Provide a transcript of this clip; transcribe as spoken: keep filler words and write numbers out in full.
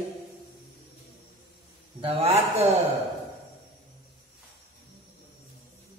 दवात।